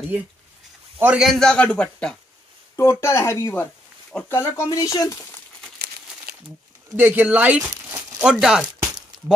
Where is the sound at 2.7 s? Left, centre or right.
Left.